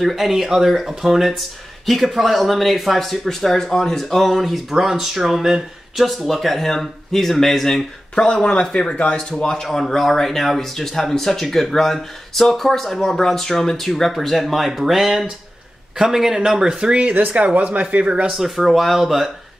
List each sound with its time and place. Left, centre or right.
0.0 s speech: centre
8.3 s speech: left
9.4 s speech: centre
16.9 s speech: right
18.3 s speech: centre